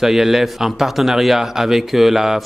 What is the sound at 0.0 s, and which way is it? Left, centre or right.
A man's voice, centre.